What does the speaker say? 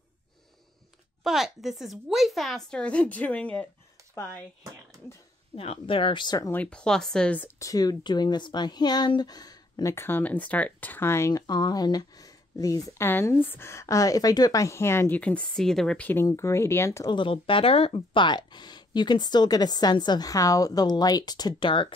But this is way faster than doing it by hand. Now, there are certainly pluses to doing this by hand. I'm going to come and start tying on these ends. If I do it by hand, you can see the repeating gradient a little better, but you can still get a sense of how the light to dark